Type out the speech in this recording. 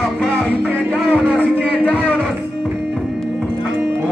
Crowd, you can't die on us, you can't die on us.